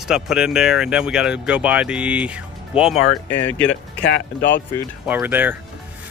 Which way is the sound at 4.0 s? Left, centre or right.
Left.